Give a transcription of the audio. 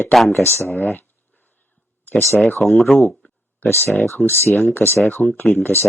ต้านกระแส กระแสของรูป กระแสของเสียง กระแสของกลิ่น กระแส